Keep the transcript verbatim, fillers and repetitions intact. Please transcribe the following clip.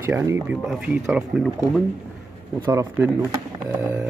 يعني بيبقى فيه طرف منه common وطرف منه آه.